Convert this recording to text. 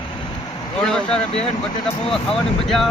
Road વસારે બેહેન બટેટા પૌવા ખાવાની મજા.